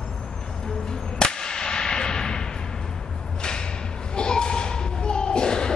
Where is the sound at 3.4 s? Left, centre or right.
Centre.